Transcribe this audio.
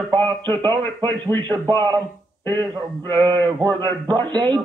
Bomb said the only place we should bomb is where the Russians.